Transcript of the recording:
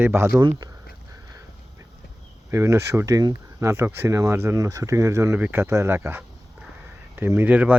এই বাঁধন বিভিন্ন শুটিং, নাটক, সিনেমার জন্য, শুটিংয়ের জন্য বিখ্যাত এলাকা। এই মীরের।